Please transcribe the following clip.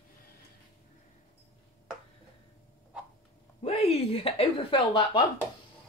Wee! Overfill that one.